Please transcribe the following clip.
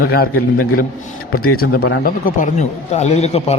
നിങ്ങൾക്ക് ആർക്കെങ്കിലും എന്തെങ്കിലും പ്രത്യേകിച്ച് എന്തെങ്കിലും പറയാനുണ്ടോ എന്നൊക്കെ പറഞ്ഞു. അല്ലെങ്കിൽ.